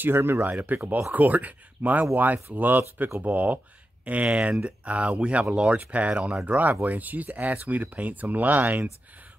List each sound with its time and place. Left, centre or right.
0.0 s speech: right